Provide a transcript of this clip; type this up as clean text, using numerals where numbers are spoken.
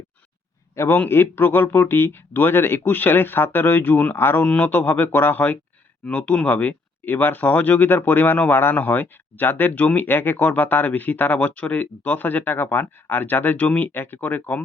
এবং এই প্রকল্পটি 2021 সালের 17ই জুন আরও উন্নতভাবে করা হয় নতুনভাবে। এবার সহযোগিতার পরিমাণও বাড়ানো হয়। যাদের জমি 1 একর বা তার বেশি, তারা বছরে 10,000 টাকা পান, আর যাদের জমি 1 একরের কম।